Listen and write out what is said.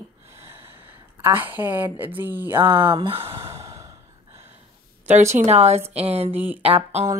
I had the $13 in the app only.